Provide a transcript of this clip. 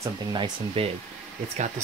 Something nice and big. It's got the